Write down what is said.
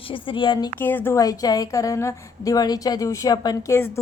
स्त्रियांनी केस धुवायचे आहे, कारण दिवाळीच्या दिवशी आपण केस.